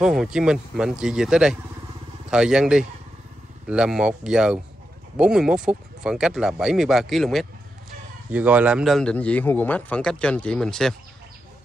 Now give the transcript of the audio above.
Phố Hồ Chí Minh mà anh chị về tới đây, thời gian đi là 1 giờ 41 phút, khoảng cách là 73 km. Vừa rồi là em lên định vị Google Maps khoảng cách cho anh chị mình xem.